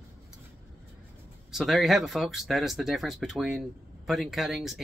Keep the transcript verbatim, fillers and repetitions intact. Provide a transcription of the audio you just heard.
So there you have it, folks. That is the difference between putting cuttings.